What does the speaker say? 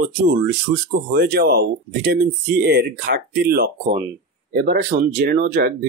চুল শুষ্ক হয়ে যাওয়াও ভিটামিন সি এর ঘাটতির লক্ষণ। এবার আসুন জেনে নেওয়া যাক।